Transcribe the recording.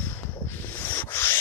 (no speech)